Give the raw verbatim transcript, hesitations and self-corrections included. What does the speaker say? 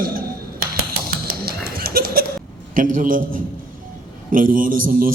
കണ്ടിട്ടുള്ള ഒരുപാട് സന്തോഷം.